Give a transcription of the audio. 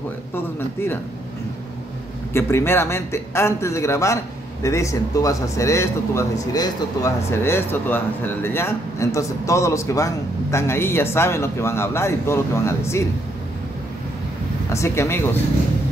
Todo es mentira. Que primeramente, antes de grabar, le dicen, tú vas a hacer esto, tú vas a decir esto, tú vas a hacer esto, tú vas a hacer el de allá. Entonces todos los que están ahí ya saben lo que van a hablar y todo lo que van a decir. Así que amigos,